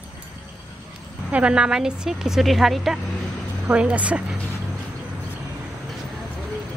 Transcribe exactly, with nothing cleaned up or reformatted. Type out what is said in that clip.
এবার নামাই নিচ্ছি, খিচুড়ির হাঁড়িটা হয়ে গেছে।